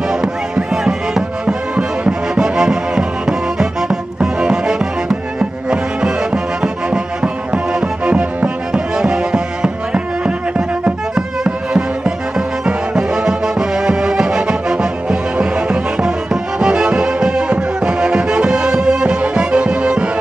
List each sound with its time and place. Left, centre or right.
0.1 s music: centre